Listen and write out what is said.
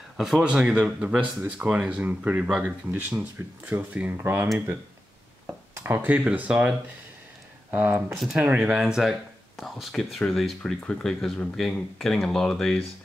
Unfortunately, the rest of this coin is in pretty rugged condition. It's a bit filthy and grimy, but I'll keep it aside. Centenary of Anzac, I'll skip through these pretty quickly because we're getting a lot of these.